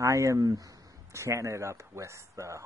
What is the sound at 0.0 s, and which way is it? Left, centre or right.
Speech, right.